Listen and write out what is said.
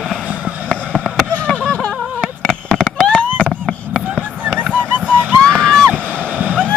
Блядь! Мамочки! Сука, сука, сука, сука!